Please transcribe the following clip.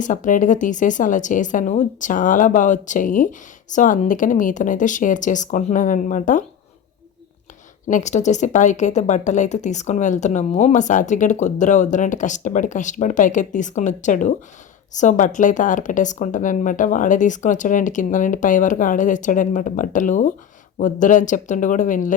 సపరేట్గా తీసేసి అలా చేశాను, చాలా బాగా వచ్చాయి. సో అందుకని మీతోనైతే షేర్ చేసుకుంటున్నాను అనమాట. నెక్స్ట్ వచ్చేసి పైకి అయితే బట్టలు అయితే తీసుకొని వెళ్తున్నాము. మా సాత్విక్ గడికి వద్దురా వద్దురా అంటే కష్టపడి కష్టపడి పైకి అయితే తీసుకొని వచ్చాడు. సో బట్టలు అయితే ఆరపెట్టేసుకుంటాను అనమాట. వాడే తీసుకొని వచ్చాడండి, కింద నుండి పై వరకు ఆడే తెచ్చాడు అనమాట బట్టలు. వద్దురా అని చెప్తుంటే కూడా వినలేదు.